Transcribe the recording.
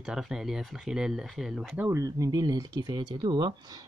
تعرفنا عليها في خلال الوحدة. ومن بين هذه الكفايات هادو هو.